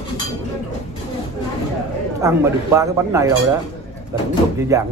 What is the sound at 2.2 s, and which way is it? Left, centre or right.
A man's voice, centre.